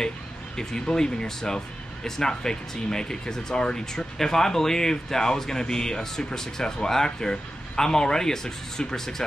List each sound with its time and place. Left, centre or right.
0.6 s speech: centre